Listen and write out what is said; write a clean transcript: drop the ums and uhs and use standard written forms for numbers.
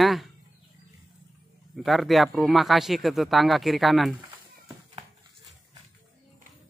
Ntar tiap rumah kasih ke tetangga kiri kanan.